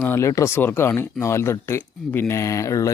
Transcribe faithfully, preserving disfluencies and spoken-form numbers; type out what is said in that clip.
നല്ല ഡ്രസ്സ് വർക്കാണ്, നാല് തട്ട് പിന്നെ ഉള്ള.